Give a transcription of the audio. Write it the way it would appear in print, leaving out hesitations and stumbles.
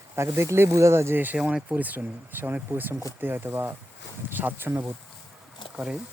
তাকে দেখলেই বোঝা যায় যে সে অনেক পরিশ্রমী, সে অনেক পরিশ্রম করতে হয়তো বা স্বাচ্ছন্দ্য বোধ করে।